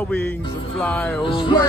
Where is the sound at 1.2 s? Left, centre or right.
Centre.